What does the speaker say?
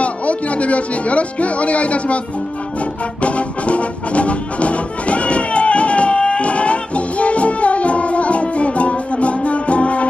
大きな手拍子よろしくお願いいたします。やるぞやろうぜ若者が。